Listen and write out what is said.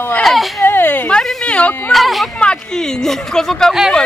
Mari ni ok ma wuok makiny koso kawuono.